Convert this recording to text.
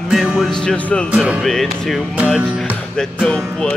It was just a little bit too much. That dope was.